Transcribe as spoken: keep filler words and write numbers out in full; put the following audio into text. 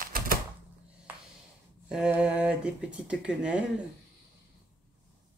Euh, des petites quenelles.